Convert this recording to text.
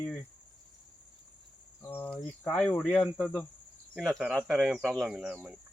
ಈ ಕಾಯಿ ಹೊಡಿಯೋಂಥದ್ದು? ಇಲ್ಲ ಸರ್, ಆ ಥರ ಏನು ಪ್ರಾಬ್ಲಮ್ ಇಲ್ಲ ನಮ್ಮಲ್ಲಿ.